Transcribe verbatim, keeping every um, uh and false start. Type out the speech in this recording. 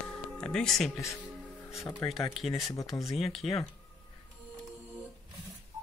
É bem simples. Só apertar aqui nesse botãozinho aqui, ó.